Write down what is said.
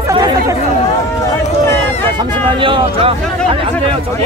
잠시만요. 자, 안 돼요. 저기.